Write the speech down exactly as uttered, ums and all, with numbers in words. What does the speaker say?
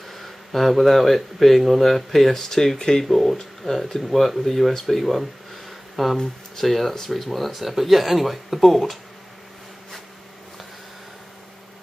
uh, without it being on a P S two keyboard. Uh, it didn't work with a U S B one. Um, so yeah, that's the reason why that's there. But yeah, anyway, the board.